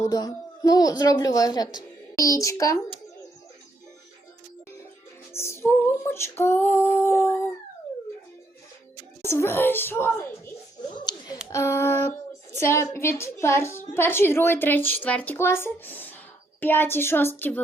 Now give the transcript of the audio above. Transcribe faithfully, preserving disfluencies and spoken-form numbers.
Буду. Ну, зроблю вигляд. Річка. Сумочка. Вийшло. Е, Це від пер... перший, другий, третій, четвертій класи. П'яті, шості.